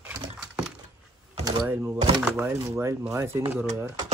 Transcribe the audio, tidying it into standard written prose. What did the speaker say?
Mobile mobile mobile mobile, माँ ऐसे नहीं करो यार।